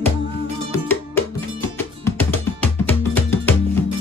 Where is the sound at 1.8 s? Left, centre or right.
Centre.